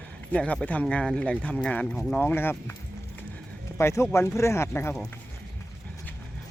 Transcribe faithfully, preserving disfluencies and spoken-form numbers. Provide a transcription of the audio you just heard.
เนี่ยครับไปทำงานแหล่งทำงานของน้องนะครับ ไปทุกวันพฤหัสนะครับผม